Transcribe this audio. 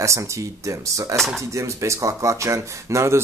SMT DIMMs. So SMT DIMMs, base clock, clock gen, none of those